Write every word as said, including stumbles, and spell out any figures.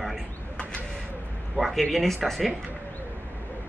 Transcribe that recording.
Vale. Buah, qué bien estas, ¿eh?